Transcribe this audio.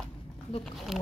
دوك.